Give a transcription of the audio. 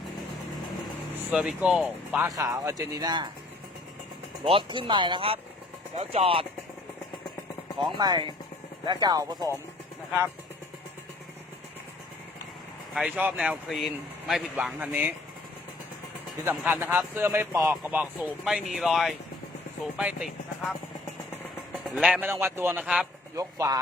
เซอร์วิโก้ฟ้าขาวอาร์เจนตินา รถขึ้นใหม่นะครับ แล้วจอด ของใหม่และเก่าผสมนะครับ ใครชอบแนว clean ไม่ผิดหวังคันนี้ ที่สำคัญนะครับ เสื้อไม่ปอกกระบอกสูบไม่มีรอย สูบไม่ติดนะครับ และไม่ต้องวัดดวงนะครับ ยกฝา